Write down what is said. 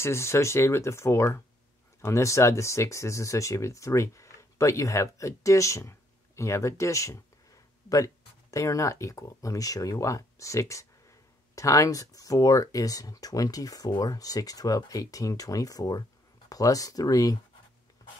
Is associated with the 4. On this side, the 6 is associated with 3. But you have addition, and you have addition. But they are not equal. Let me show you why. 6 times 4 is 24. 6, 12, 18, 24. Plus 3.